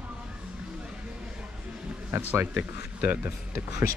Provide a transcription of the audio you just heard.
That's like the crisp.